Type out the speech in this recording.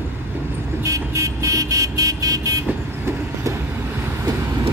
(no speech)